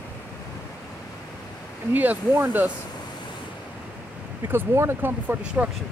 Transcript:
And he has warned us, because warning comes before destruction.